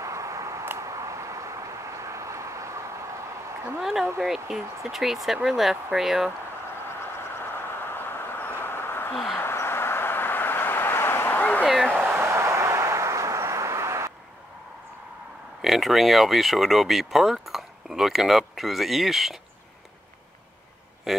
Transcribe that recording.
Come on over, eat the treats that were left for you. Yeah. Hi there. Entering Alviso Adobe Park, looking up to the east.